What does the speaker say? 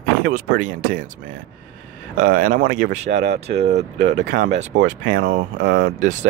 It was pretty intense, man. And I want to give a shout out to the Combat Sports panel this